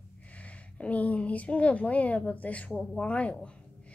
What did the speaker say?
I mean, he's been complaining about this for a while.